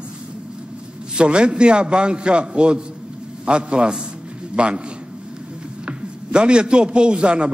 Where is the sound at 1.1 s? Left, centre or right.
Right.